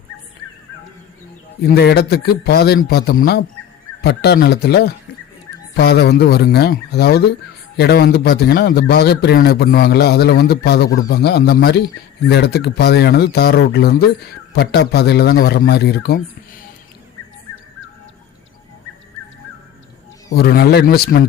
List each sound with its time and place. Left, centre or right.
1.6 s a man's voice: left
20.3 s a man's voice: left